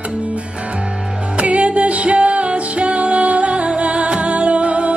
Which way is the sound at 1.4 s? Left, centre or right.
Right.